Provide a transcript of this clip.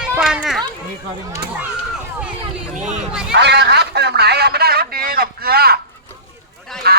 ควันอ่ะ นักเรียนครับกลุ่มไหนยังไม่ได้รสดีกับเกลือ